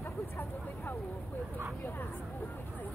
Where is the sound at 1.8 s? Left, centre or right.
Left.